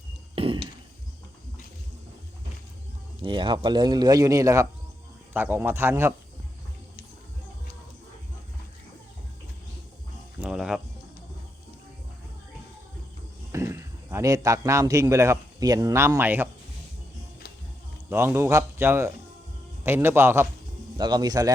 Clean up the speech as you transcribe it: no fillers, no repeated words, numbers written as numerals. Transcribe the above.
นี่ครับก็เหลืออยู่นี่แหละครับ ตักออกมาทันครับ นั่นแหละครับ อันนี้ตักน้ำทิ้งไปเลยครับ เปลี่ยนน้ำใหม่ครับ ลองดูครับจะ เป็นหรือเปล่าครับ แล้วก็มีสแล